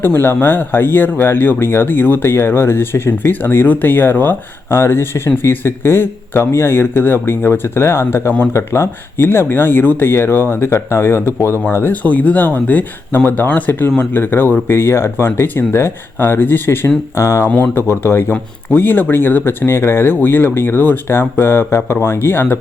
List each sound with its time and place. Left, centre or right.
0.0 s speech: left